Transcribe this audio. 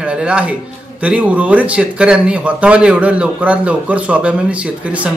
मिळालेला आहे. तरी उर्वरित शेतकऱ्यांनी होता होईल एवढं लवकरात लवकर स्वाभिमानी शेतकरी संघ.